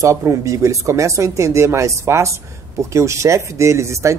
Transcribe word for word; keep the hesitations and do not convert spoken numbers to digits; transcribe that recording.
Só para o umbigo. Eles começam a entender mais fácil, porque o chefe deles está